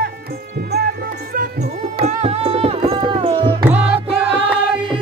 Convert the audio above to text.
मैं रुखसत हुआ।